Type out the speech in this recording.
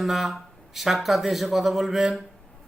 না, সাক্ষাতে এসে কথা বলবেন।